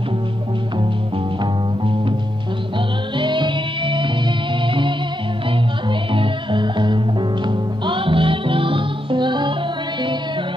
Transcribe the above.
I'm gonna lay my hand on my lonesome.